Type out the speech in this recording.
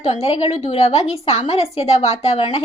ತೊಂದರೆಗಳು ದೂರವಾಗಿ ಸಾಮರಸ್ಯದ ವಾತಾವರಣ.